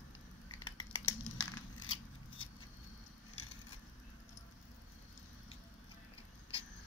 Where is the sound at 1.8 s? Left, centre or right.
Left.